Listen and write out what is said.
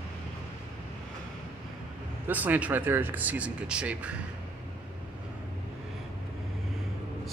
This lantern right there, as you can see, is in good shape.